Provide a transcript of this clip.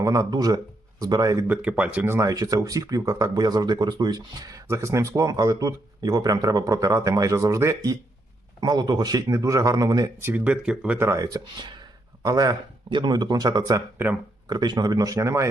Вона дуже збирає відбитки пальців. Не знаю, чи це у всіх плівках так, бо я завжди користуюсь захисним склом, але тут його прям треба протирати майже завжди. І мало того, ще й не дуже гарно вони ці відбитки витираються. Але я думаю, до планшета це прям критичного відношення немає.